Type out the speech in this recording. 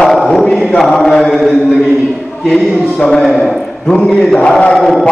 धोबी कहाँ गए जिन्दगी केही समय, ढुङ्गे धाराको।